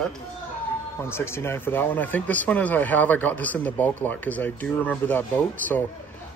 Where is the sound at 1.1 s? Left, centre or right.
Centre.